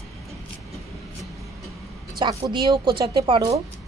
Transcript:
চাকু দিয়েও কোচাতে পারো।